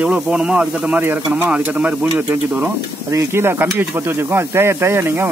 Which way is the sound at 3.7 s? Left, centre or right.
Right.